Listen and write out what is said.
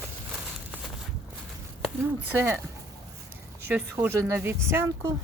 Ну, це щось схоже на вівсянку.